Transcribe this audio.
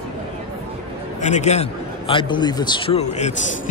And again, I believe it's true. It's